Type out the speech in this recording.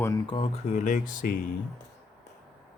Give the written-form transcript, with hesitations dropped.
นก็คือเลข 4